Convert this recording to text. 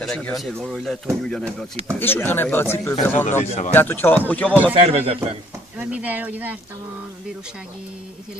Jön. Beszélve arról, hogy lehet, hogy ugyanebbe a cipőbe És ugyanebbe a cipőbe vannak. Tehát, hogyha valaki... Szervezetlen. Mivel hogy vártam a bírósági.